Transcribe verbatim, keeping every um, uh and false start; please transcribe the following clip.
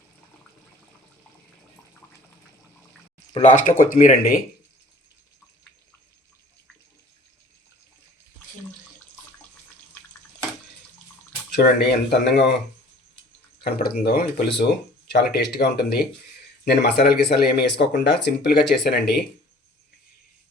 ఇప్పుడు లాస్ట్లో కొత్తిమీర అండి. చూడండి ఎంత అందంగా కనపడుతుందో ఈ పులుసు, చాలా టేస్ట్గా ఉంటుంది. నేను మసాలాలు గిసాలు ఏమి వేసుకోకుండా సింపుల్గా చేశానండి.